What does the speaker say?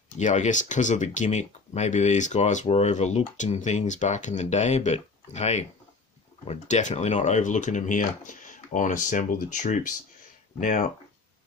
Yeah, I guess because of the gimmick, maybe these guys were overlooked and things back in the day, but hey, we're definitely not overlooking them here on Assemble the Troops. Now,